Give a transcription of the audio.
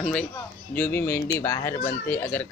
भाई जो भी मेहंदी बाहर बनते अगर।